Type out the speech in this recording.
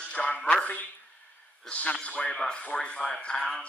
John Murphy. The suits weigh about 45 pounds.